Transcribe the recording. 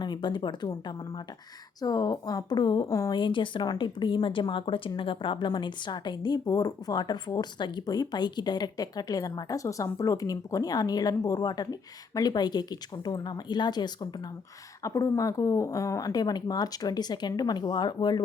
ఇబ్బంది పడుతూ ఉంటామన్నమాట. సో అప్పుడు ఏం చేస్తున్నామంటే ఇప్పుడు ఈ మధ్య మాకు కూడా చిన్నగా ప్రాబ్లం అనేది స్టార్ట్ అయింది. Bore water force తగ్గిపోయి పైకి డైరెక్ట్ ఎక్కట్లేదన్నమాట. సో సంపులోకి నింపుకొని ఆ నీళ్ళని బోర్ వాటర్ని మళ్ళీ పైకి ఎక్కించుకుంటూ ఉన్నాము. ఇలా చేసుకుంటున్నాము. అప్పుడు మాకు అంటే మనకి మార్చ్ 22 మనకి వరల్డ్.